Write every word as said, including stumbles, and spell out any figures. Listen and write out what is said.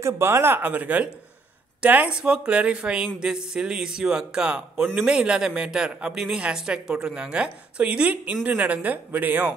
பாலா அவர்கள் thanks for clarifying this silly issue அக்கா, ஒன்றுமே இல்லாத மேட்டர் அப்படின்னு ஹேஷ்டேக் போட்டிருந்தாங்க. ஸோ இது இன்று நடந்த விடயம்.